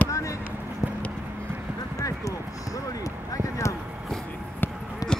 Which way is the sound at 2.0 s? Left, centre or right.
Left.